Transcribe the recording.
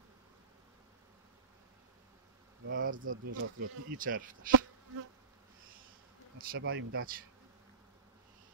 Bardzo dużo trutni i czerw też. No, trzeba im dać.